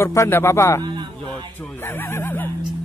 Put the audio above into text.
Korban enggak apa-apa. Yo yo.